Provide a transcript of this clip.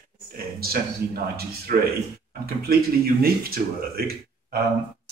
in 1793, and completely unique to Erddig.